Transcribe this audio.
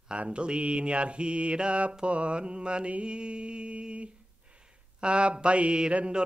And lean your head upon my knee. A bide and